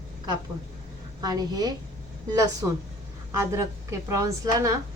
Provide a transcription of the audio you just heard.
कापून आणि हे लसूण, अद्रक. हे प्रॉन्सला ना.